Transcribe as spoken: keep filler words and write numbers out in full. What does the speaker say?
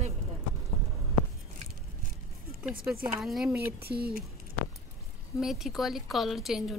त्यसपछि हाल्ने मेथी। मेथीको अलिक कलर चेन्ज।